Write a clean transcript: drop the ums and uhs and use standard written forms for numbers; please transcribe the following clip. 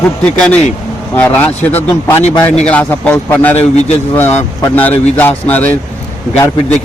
खूप ठिकाणी शेतातून पाणी बाहेर निघाला असा पाऊस पडणार आहे, विजेच पडणार आहे, विजा असणार आहे, गारपीट देखील.